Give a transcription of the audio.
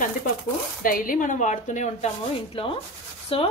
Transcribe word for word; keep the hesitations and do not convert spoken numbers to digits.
కందిపప్పు డైలీ మనం వాడుతూనే ఉంటాము ఇంట్లో. సో.